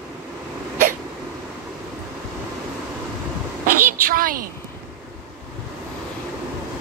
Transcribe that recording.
Keep trying.